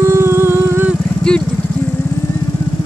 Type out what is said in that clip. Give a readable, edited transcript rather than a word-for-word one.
Do, do, do.